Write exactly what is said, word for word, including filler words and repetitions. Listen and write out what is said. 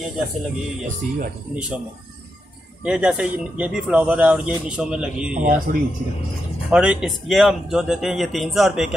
ये जैसे लगी हुई है निशों में, ये जैसे ये भी फ्लावर है और ये निशों में लगी हुई है। थोड़ी ऊंची। और इस ये हम जो देते हैं ये तीन हज़ार रुपये का।